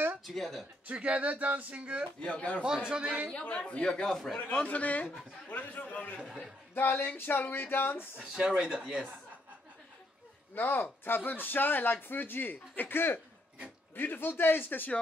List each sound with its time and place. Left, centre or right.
0.2 s speech: centre
0.8 s speech: right
2.2 s speech: left
2.6 s speech: centre
3.3 s speech: left
4.1 s speech: centre
4.6 s a man's voice: left
6.7 s speech: left
8.2 s speech: centre
10.5 s a man's voice: left